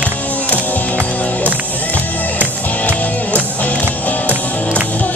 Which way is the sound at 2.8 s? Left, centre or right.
Left.